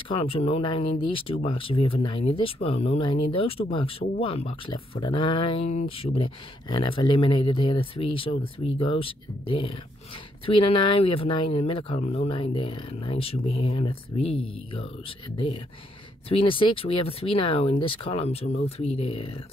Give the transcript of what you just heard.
Column, so no 9 in these two boxes. We have a 9 in this row, no 9 in those two boxes, so one box left for the 9. Should be there. And I've eliminated here the 3, so the 3 goes there. 3 and a 9, we have a 9 in the middle column, no 9 there. 9 should be here, and a 3 goes there. 3 and a 6, we have a 3 now in this column, so no 3 there.